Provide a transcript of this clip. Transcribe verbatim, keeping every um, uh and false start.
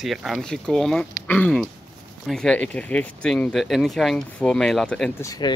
Hier aangekomen. Dan ga ik richting de ingang voor mij laten in te schrijven.